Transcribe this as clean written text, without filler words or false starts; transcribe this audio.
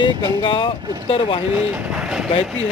गंगा उत्तर वाहिनी बहती है।